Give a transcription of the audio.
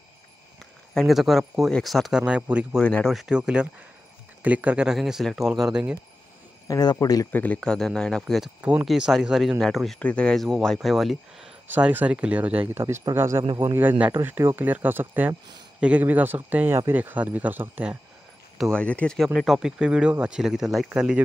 And अगर आपको एक साथ करना है पूरी की पूरी नेटवर्क हिस्ट्री को क्लियर, क्लिक करके रखेंगे, सिलेक्ट ऑल कर देंगे। एंड आपको डिलीट पे क्लिक कर देना है। एंड आपके फ़ोन की सारी सारी जो नेटवर्क हिस्ट्री थी गाइस वो वाईफाई वाली सारी सारी क्लियर हो जाएगी। तो आप इस प्रकार से अपने फ़ोन की guys network history को क्लियर कर सकते हैं, एक एक भी कर सकते हैं या फिर एक साथ भी कर सकते हैं। तो गाइस ये थी आज की अपने टॉपिक पे वीडियो, अच्छी लगी तो लाइक कर लीजिए।